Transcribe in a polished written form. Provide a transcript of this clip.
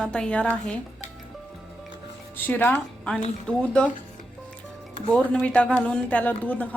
तयार आहे. शिरा आणि दूध, बोर्नविटा घालून त्याला दूध.